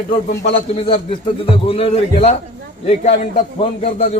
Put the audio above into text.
Petrol पंपाला तुम्ही जर दिसतं तिथं गोंधळ जर गेला, एका मिनिटात फोन करतात.